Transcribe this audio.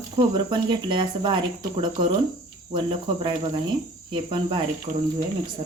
खोबरं पण घेतलंय असं बारीक तुकडं करून, वल्ल खोबरं आहे बघा हे, हे पण बारीक करून घेऊया मिक्सर.